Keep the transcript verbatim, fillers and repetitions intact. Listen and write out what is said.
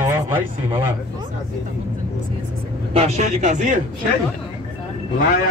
Ó, lá em cima, lá. Tá cheio de casinha? Cheio? Lá é